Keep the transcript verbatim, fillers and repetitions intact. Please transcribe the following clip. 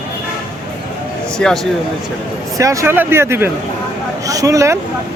ছিয়াশি হলে ছেড়ে দেবো। ছিয়াশি হলে দিয়ে দিবেন। শুনলেন।